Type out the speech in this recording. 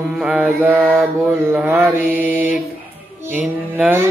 Adzabul hariq. Innal.